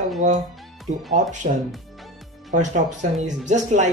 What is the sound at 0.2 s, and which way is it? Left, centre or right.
Speech, right.